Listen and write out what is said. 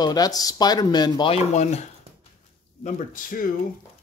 So that's Spider-Man Volume 1, number 2.